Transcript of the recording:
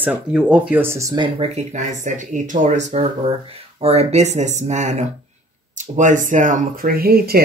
So you Ophiuchus men recognize that a Taurus Virgo or a businessman was creating.